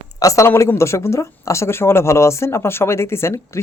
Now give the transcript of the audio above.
আসসালামু আলাইকুম দর্শক বন্ধুরা, আশা করি সকলে ভালো আছেন। আপনারা সবাই দেখতেছেন।